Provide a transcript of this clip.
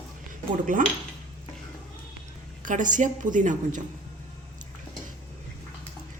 போட்டுக்கலாம். கடைசியாக புதினா கொஞ்சம்.